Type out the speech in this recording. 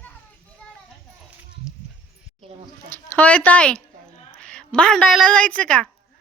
होय ताई, भांडायला जायचं का?